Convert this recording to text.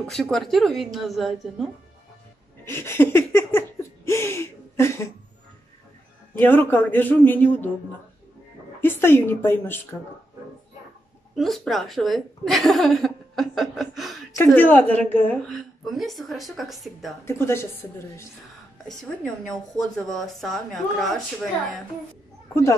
Всю квартиру видно сзади, ну. Я в руках держу, мне неудобно. И стою, не поймешь как. Ну, спрашивай. Как дела, дорогая? У меня все хорошо, как всегда. Ты куда сейчас собираешься? Сегодня у меня уход за волосами, окрашивание. Куда?